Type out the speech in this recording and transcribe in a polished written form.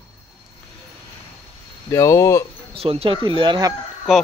เดี๋ยวส่วนเชือกที่เหลือนะครับ ก็